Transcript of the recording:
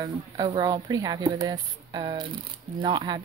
Overall, pretty happy with this. Not happy.